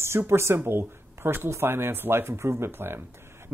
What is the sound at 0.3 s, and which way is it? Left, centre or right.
Speech, right.